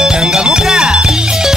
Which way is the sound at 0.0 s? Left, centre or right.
Centre.